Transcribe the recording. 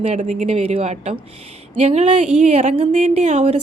നടന്നിങ്ങനെ വരുവാട്ടോ. ഞങ്ങൾ ഈ ഇറങ്ങുന്നതിന്റെ ആ ഒരു